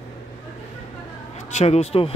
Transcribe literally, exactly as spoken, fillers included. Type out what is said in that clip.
अच्छा दोस्तों।